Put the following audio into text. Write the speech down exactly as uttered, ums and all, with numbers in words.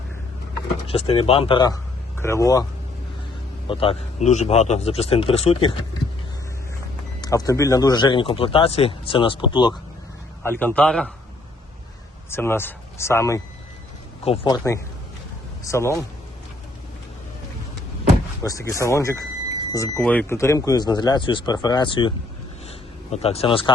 Частини бампера, крило. Отак. Дуже багато запчастин присутніх. Автомобіль на дуже жирній комплектації. Це у нас потолок Алькантара. Це у нас самий комфортний салон. Ось такий салончик з боковою підтримкою, з вентиляцією, з перфорацією. Отак, це у нас.